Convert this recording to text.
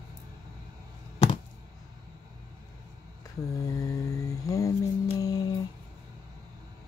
Put him in there.